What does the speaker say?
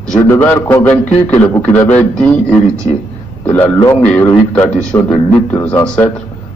Je demeure convaincu que les Burkinabés, dignes héritiers de la longue et héroïque tradition de lutte de nos ancêtres,